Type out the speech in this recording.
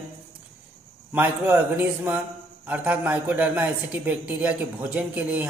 Micro organism अर्थात Mycoderma एसिटी bacteria के भोजन के लिए।